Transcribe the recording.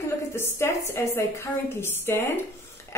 Look at the stats as they currently stand.